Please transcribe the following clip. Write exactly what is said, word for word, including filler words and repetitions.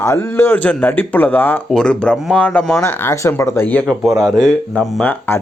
அல்லு அர்ஜுன் நடிப்பில் தான் ஒரு பிரம்மாண்டமான ஆக்ஷன் படத்தை இயக்க போகிறாரு நம்ம.